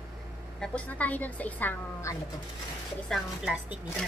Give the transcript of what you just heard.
Tapos na tayo dun sa isang, ano to, sa isang plastic. Dito na.